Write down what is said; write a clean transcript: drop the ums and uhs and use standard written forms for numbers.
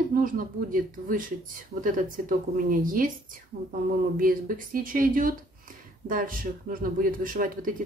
Нужно будет вышить, вот этот цветок у меня есть, он, по-моему, без бэкстича идет. Дальше нужно будет вышивать вот эти